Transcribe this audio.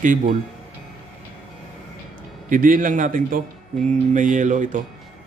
Cable. Idiin lang natin to, yung may yellow ito.